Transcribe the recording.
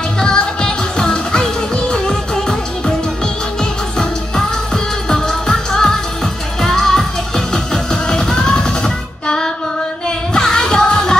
最高バケーション。間に入れてるイルミネーション。夏の魔法にかかって君と声もかもね。さよな。